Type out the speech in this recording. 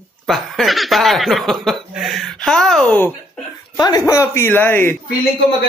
Paano? How? Paano yung mga pilay? Feeling ko maganda.